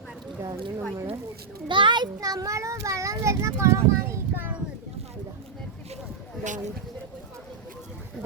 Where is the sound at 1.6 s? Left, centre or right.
Right.